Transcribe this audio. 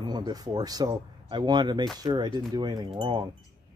One before, so I wanted to make sure I didn't do anything wrong.